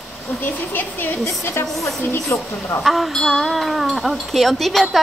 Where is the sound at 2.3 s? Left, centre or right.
Left.